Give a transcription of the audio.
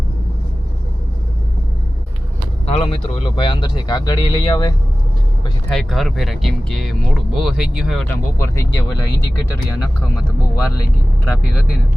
હાલો મિત્રો, ઓલો ભાઈ અંદરથી કાગળી લઈ આવે, પછી થાય ઘર ફેરા, કેમ કે મોડું બહુ થઈ ગયું હોય, એટલે બપોર થઈ ગયા. ઓલા ઇન્ડિકેટર યા નખાવામાં તો બહુ વાર લાગી, ટ્રાફિક હતી ને.